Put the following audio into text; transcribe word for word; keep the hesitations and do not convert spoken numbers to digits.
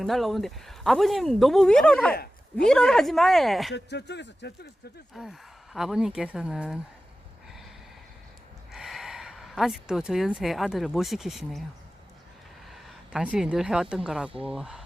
날라오는데 아버님 너무 위로를 하, 위로를 하지 마에. 저, 저쪽에서 저쪽에서 저쪽에서. 아버님께서는 아직도 저 연세에 아들을 못 시키시네요. 당신이 늘 해왔던 거라고.